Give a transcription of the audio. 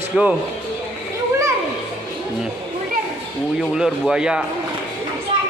Let's go. Ular. Ular. Ular buaya.